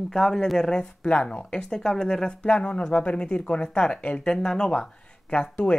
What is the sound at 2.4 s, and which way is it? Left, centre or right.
Speech, left.